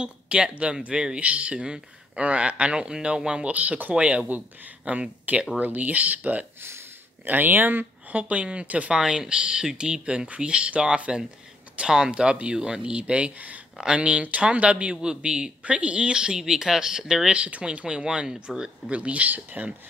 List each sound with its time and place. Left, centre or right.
0.0 s a man's voice: right
3.5 s a man's voice: right
8.1 s a man's voice: right
8.9 s a man's voice: centre; by 19.7 s right